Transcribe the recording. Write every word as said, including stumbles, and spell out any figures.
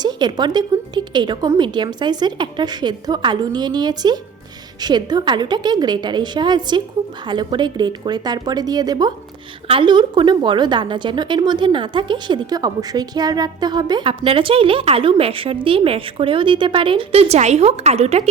এরপর দেখুন, ঠিক এইরকম মিডিয়াম সাইজের একটা সেদ্ধ আলু নিয়ে নিয়েছি। সেদ্ধ আলুটাকে গ্রেটারের সাহায্যে খুব ভালো করে গ্রেট করে তারপরে দিয়ে দেব। আলুর কোনো বড় দানা যেন এর মধ্যে না থাকে, সেদিকে অবশ্যই খেয়াল রাখতে হবে। আপনারা চাইলে আলু ম্যাশার দিয়ে ম্যাশ করেও দিতে পারেন। তো যাই হোক, আলুটাকে।